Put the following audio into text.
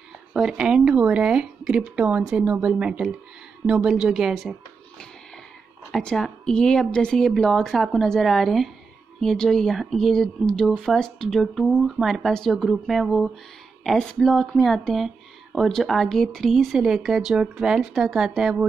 और एंड हो रहा है क्रिप्टॉन से, नोबल मेटल, नोबल जो गैस है। अच्छा, ये अब जैसे ये ब्लॉक्स आपको नज़र आ रहे हैं, ये जो यहाँ ये जो फर्स्ट जो 2 हमारे पास जो ग्रुप में है वो एस ब्लॉक में आते हैं, और जो आगे 3 से लेकर जो 12 तक आता है वो